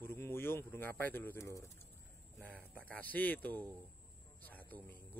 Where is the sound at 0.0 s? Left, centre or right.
Left.